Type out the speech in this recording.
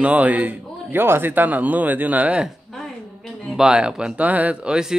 No, y yo así están las nubes de una vez. Ay, no, qué nervio. Vaya, pues entonces hoy sí.